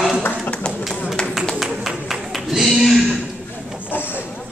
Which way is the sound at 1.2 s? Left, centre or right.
Centre.